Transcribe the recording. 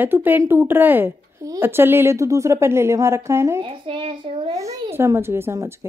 तू पेन टूट रहा है। अच्छा ले ले तू दूसरा पेन ले ले, वहां रखा है ना। ऐसे ऐसे हो रहा है ना ये। समझ गए समझ गए।